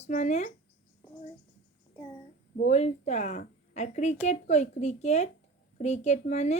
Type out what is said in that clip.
মানে বোলটা। আর ক্রিকেট কই? Cricket, cricket মানে?